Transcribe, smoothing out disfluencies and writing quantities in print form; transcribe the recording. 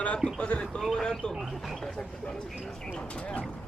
Barato, pásale todo barato.